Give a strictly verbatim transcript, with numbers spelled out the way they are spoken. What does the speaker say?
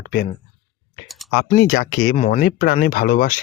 রাখবেন। আপনি যাকে মনে প্রাণে ভালোবাসেন।